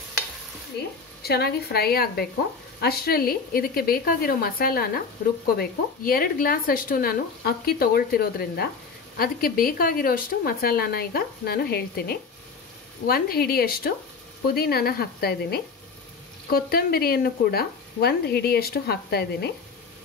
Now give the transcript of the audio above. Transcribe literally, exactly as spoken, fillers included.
ಚೆನ್ನಾಗಿ ಫ್ರೈ ಆಗಬೇಕು. ಅಷ್ಟರಲ್ಲಿ ಇದಕ್ಕೆ ಬೇಕಾಗಿರೋ ಮಸಾಲಾನ ರುಬ್ಕೋಬೇಕು. ಎರಡು ಗ್ಲಾಸ್ ಅಷ್ಟು ನಾನು ಅಕ್ಕಿ ತಗೊಳ್ತಿರೋದ್ರಿಂದ ಅದಕ್ಕೆ ಬೇಕಾಗಿರೋಷ್ಟು ಮಸಾಲಾನ ಈಗ ನಾನು ಹೇಳ್ತೀನಿ. ಒಂದು ಹಿಡಿಯಷ್ಟು ಪುದೀನಾನ ಹಾಕ್ತಾ ಇದ್ದೀನಿ. ಕೊತ್ತಂಬರಿಯನ್ನು ಕೂಡ ಒಂದು ಹಿಡಿಯಷ್ಟು ಹಾಕ್ತಾ ಇದ್ದೀನಿ.